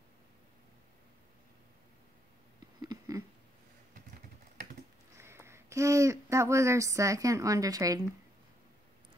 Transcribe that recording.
Okay, that was our second Wonder Trade.